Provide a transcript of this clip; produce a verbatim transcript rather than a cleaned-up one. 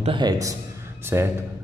Hertz, certo?